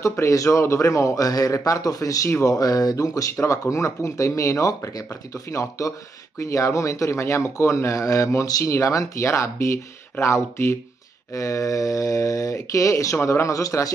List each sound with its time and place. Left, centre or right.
0.0 s speech: left
11.3 s speech: left